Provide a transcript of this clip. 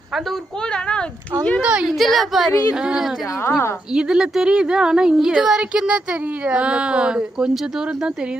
அந்த ஒரு கோடு. ஆனா அங்க இதுல பாரு, இதுல தெரியுது. இதுல தெரியுது. ஆனா இங்க இது வரைக்கும் தான் தெரியுது அந்த கோடு. கொஞ்ச தூரம் தான் தெரியுது.